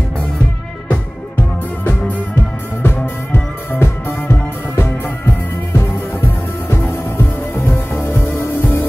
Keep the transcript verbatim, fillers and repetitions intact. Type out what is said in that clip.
(no speech)